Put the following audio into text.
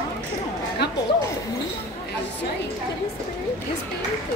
Acabou. É isso aí. Respeito. Respeito.